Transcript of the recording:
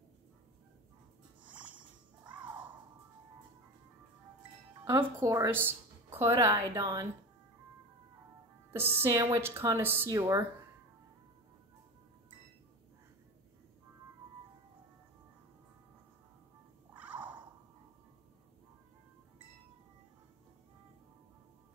Of course, Koraidon, the sandwich connoisseur.